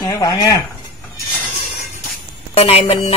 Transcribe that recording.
Nha các bạn nha. Rồi này mình.